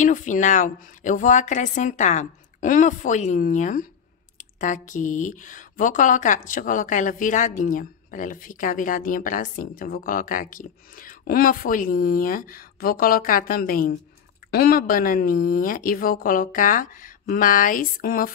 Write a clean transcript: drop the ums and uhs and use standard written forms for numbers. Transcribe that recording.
E no final, eu vou acrescentar uma folhinha, tá aqui. Vou colocar, deixa eu colocar ela viradinha, pra ela ficar viradinha pra cima. Então, vou colocar aqui uma folhinha, vou colocar também uma bananinha e vou colocar mais uma.